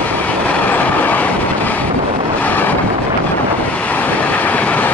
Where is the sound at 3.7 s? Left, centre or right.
Left.